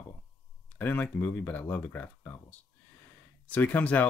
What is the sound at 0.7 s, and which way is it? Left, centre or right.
Speech, left.